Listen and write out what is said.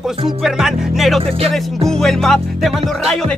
Con Superman, negro te pierdes sin Google Maps. Te mando rayos de